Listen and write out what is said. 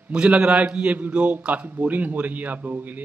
मुझे लग रहा है कि ये वीडियो काफ़ी बोरिंग हो रही है आप लोगों के लिए।